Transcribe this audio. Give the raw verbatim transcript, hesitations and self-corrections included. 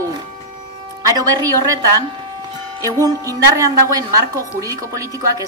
Aro berri horretan, egun indarrean dagoen marko juridiko-politikoak.